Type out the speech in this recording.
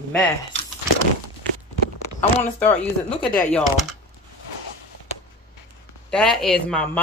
Mess. I want to start using, look at that, y'all. That is my